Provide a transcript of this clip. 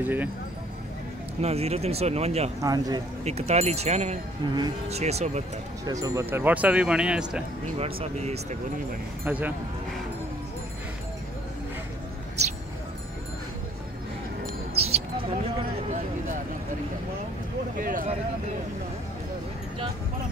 जी। ना 0349। हाँ जी। 4196 672। 672। व्हाट्सएप भी बनी है इस ते? नहीं, व्हाट्सएप भी इस ते कोई नहीं बनी। अच्छा।